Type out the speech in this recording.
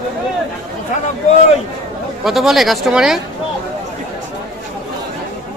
কত বলে কাস্টমারে?